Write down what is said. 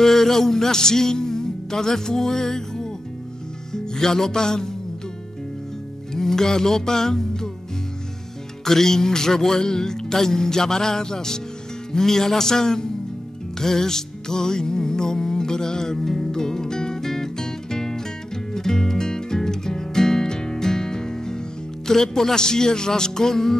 Era una cinta de fuego, galopando, galopando, crin revuelta en llamaradas, mi alazán te estoy nombrando. Trepo las sierras con